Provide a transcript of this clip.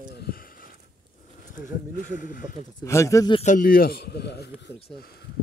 هكذا اللي قال لي.